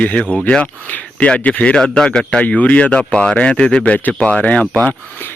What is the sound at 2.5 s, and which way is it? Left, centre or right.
Speech, left.